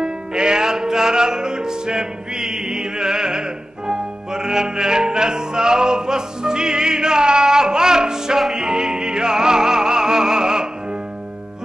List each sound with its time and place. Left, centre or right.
0.0 s music: centre